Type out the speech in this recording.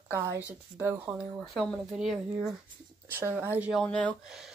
Guys, it's Bowhunter. We're filming a video here. So, as y'all know,